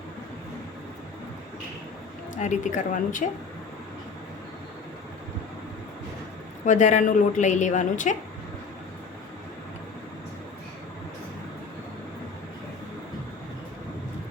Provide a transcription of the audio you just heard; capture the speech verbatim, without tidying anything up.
આ રીતે કરવાનું છે. વધારાનો લોટ લઈ લેવાનો છે.